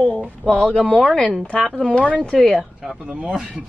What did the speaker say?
Well, good morning. Top of the morning to you. Top of the morning.